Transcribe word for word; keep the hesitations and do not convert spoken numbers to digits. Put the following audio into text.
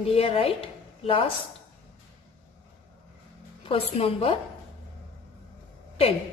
Here write last first number ten.